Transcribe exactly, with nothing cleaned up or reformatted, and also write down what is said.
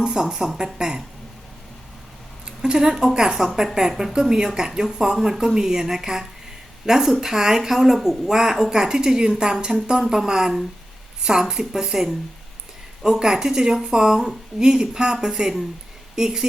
สองสองแปดแปด เพราะฉะนั้นโอกาส สองแปดแปด มันก็มีโอกาสยกฟ้องมันก็มีนะคะ และสุดท้ายเขาระบุว่าโอกาสที่จะยืนตามชั้นต้นประมาณ สามสิบเปอร์เซ็นต์ โอกาสที่จะยกฟ้อง ยี่สิบห้าเปอร์เซ็นต์ อีก